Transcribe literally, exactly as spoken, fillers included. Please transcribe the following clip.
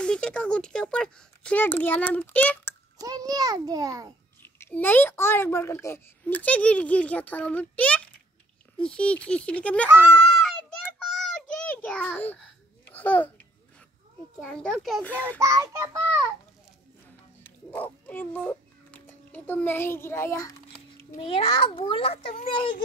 बीचे का गुट के ऊपर छिलट गया ना मिट्टी, चलिए गया है। नहीं और एक बार करते हैं, नीचे गिर गिर गया था ना मिट्टी, इसी इसीलिए मैं और देखो गिर गया। हाँ क्या तो कैसे उतार के ये तो मैं ही गिराया, मेरा बोला तो मैं ही।